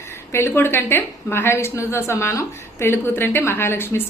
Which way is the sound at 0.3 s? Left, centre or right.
Left.